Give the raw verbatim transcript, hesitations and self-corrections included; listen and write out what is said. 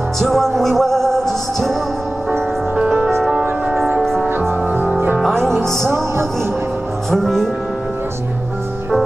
To when we were just two. I need sympathy from you.